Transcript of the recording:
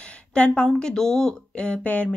10 pound के दो pair.